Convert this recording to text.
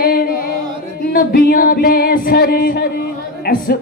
नबियां दे sir. इस।